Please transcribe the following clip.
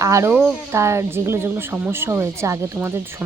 আরও তার যেগুলো যেগুলো সমস্যা হয়েছে আগে তোমাদের।